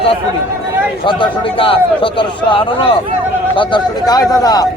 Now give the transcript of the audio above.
1700 টাকা, 1718, 1700 টাকা দাদা।